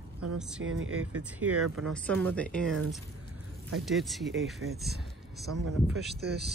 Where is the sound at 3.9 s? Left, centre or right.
Centre.